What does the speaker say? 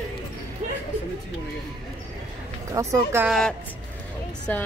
Also got some.